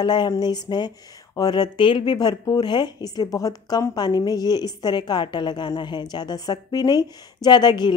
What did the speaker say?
डाला है हमने इसमें और तेल भी भरपूर है, इसलिए बहुत कम पानी में ये इस तरह का आटा लगाना है, ज़्यादा सख्त भी नहीं, ज़्यादा गीला।